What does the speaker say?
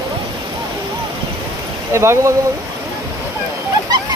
ए भागो भागो भागो।